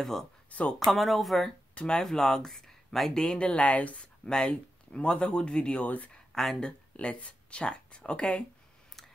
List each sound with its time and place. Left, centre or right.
0.0 s speech: centre
0.5 s speech: left
0.9 s speech: centre
1.8 s speech: left
2.0 s speech: centre
3.3 s speech: left
4.3 s speech: left
5.9 s speech: left
6.3 s speech: centre
6.6 s speech: left